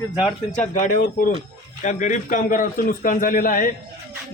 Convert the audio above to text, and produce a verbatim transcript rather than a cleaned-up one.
ते झाड त्यांच्या गाड्यावर पडून त्या गरीब कामगाराचं नुकसान झालेलं आहे.